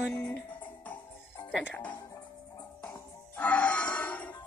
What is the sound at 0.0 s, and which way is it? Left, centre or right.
Music, centre.